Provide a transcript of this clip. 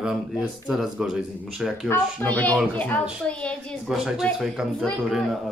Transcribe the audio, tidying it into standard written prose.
Jest coraz gorzej z nim. Muszę jakiegoś nowego Olka znaleźć. Auto jedzie, Zgłaszajcie swoje kandydatury na